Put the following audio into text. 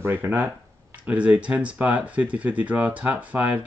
Break or not. It is a 10-spot 50-50 draw. Top 5.